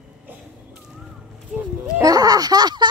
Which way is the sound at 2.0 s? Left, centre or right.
Right.